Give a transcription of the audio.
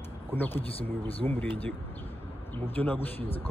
Ko nakugize umuyobozi w'umurenge, mu byo nagushinze.